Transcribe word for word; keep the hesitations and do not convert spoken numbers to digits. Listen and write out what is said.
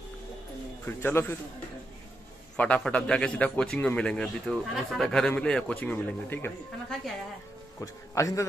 फिर चलो फिर फटाफट अब जाके सीधा कोचिंग में मिलेंगे। अभी तो हो सकता है घर में मिले या कोचिंग में मिलेंगे, ठीक है। खाना खा के आया है। कोचिंग।